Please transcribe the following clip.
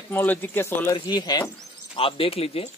Technology के solar ही हैं, आप देख लीजिए।